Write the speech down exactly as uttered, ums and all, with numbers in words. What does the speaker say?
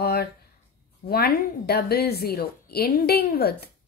Or one double zero ending with.